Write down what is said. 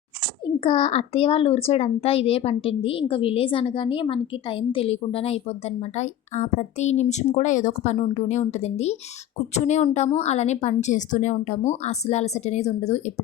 ఇంకా అత్తయ్య వాళ్ళ ఊరు సైడ్ అంతా ఇదే పంటండి. ఇంకా విలేజ్ అనగానే మనకి టైం తెలియకుండానే అయిపోద్ది అనమాట. ప్రతి నిమిషం కూడా ఏదో ఒక పని ఉంటూనే ఉంటుందండి. కూర్చునే ఉంటాము, అలానే పని చేస్తూనే ఉంటాము. అసలు అలసట అనేది ఉండదు. ఎప్పుడు.